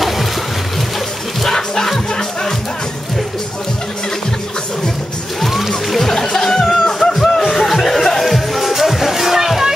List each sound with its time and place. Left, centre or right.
1.4 s music: centre
5.5 s music: centre